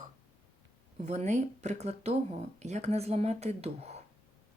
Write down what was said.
Вони приклад того, як не зламати дух.